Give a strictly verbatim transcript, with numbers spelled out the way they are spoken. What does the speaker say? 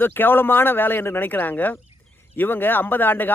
கேவலமான வேலை என்று நினைக்கிறாங்க. இவங்க ஐம்பது ஆண்டு.